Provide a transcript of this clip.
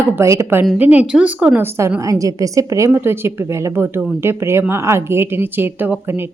నాకు బయట పని ఉంది, నేను చూసుకొని వస్తాను అని చెప్పేసి ప్రేమతో చెప్పి వెళ్ళబోతూ ఉంటే ప్రేమ ఆ గేటుని చేతితో ఒక్క.